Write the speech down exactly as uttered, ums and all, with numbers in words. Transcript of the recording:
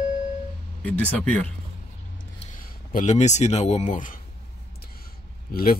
It disappear. But let me see now one more. Left.